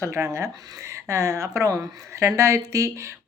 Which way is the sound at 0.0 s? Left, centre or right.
Right.